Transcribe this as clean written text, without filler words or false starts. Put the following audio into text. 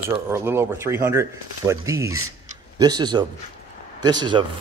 Are a little over 300, but these, this is a